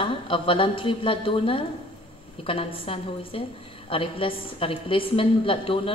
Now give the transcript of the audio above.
A voluntary blood donor, you can understand who is it. A replacement blood donor.